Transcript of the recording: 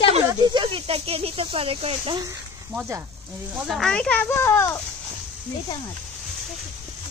প্রতিযোগিতা কে নিতে পারে কয়টা? মজা। আমি খাবো। এটা আমার।